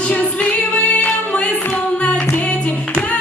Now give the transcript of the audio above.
Счастливые мы, словно дети.